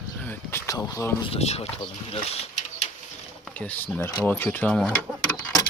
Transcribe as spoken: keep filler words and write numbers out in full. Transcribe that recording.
Evet, tavuklarımızı da çıkartalım biraz. Gezsinler. Hava kötü ama.